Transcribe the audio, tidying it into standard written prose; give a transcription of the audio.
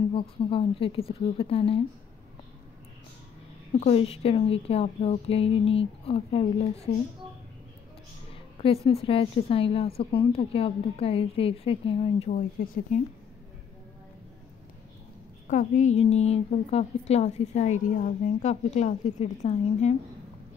Box में comment करके ज़रूर बताना है। मैं कोशिश करूँगी कि आप लोगों के लिए यूनिक और फैबुलस से Christmas dress design ला सकूँ ताकि आप लोग गाइस देख सकें और एंजॉय कर सकें। काफ़ी यूनिक और काफ़ी क्लासी से आइडियाज़ हैं, काफ़ी क्लासी से डिज़ाइन हैं।